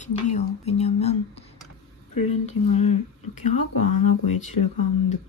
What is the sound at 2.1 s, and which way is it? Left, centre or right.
Speech, left.